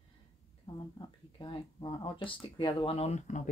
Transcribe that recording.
Come on, up you go. Right, I'll just stick the other one on and I'll be